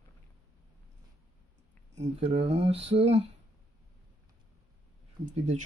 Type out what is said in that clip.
Grasă și un pic de.